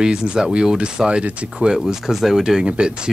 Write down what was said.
Reasons that we all decided to quit was because they were doing a bit too